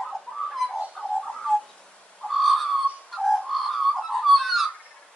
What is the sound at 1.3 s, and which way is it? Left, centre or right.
Bird, centre.